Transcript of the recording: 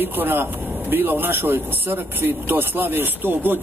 Ikona bila u našoj crkvi do slave 100 godina.